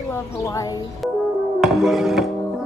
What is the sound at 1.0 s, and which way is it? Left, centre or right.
Music, centre.